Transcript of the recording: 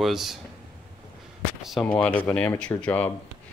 Was somewhat of an amateur job.